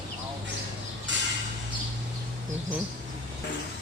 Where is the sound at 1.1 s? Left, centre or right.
Right.